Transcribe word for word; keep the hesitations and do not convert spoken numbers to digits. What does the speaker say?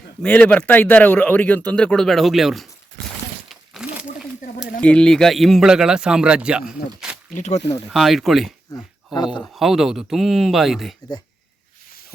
ಮೇಲೆ ಬರ್ತಾ ಇದ್ದಾರೆ ಅವರು, ಅವರಿಗೆ ಒಂದು ತೊಂದರೆ ಕೊಡೋದು ಬೇಡ, ಹೋಗ್ಲಿ ಅವರು. ಇಲ್ಲಿಗ ಇಂಬಳಗಳ ಸಾಮ್ರಾಜ್ಯ. ನೋಡಿ, ಇಲ್ಲಿ ಇಟ್ಕೊಳ್ತೀನಿ ನೋಡಿ. ಹಾಂ, ಇಟ್ಕೊಳ್ಳಿ. ಓ, ಹೌದೌದು, ತುಂಬ ಇದೆ. ಇದೆ.